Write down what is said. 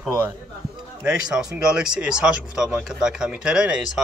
Pro. Неш Samsung Galaxy S8 гуфта буданд дар комментария, ина S8.